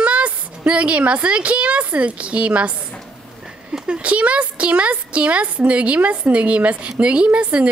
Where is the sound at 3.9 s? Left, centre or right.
Right.